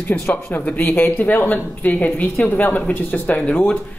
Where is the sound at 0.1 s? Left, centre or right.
Left.